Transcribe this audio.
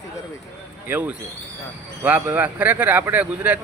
કરવી છે. એવું છે. વાહ ભાઈ વાહ, ખરેખર આપણે ગુજરાત.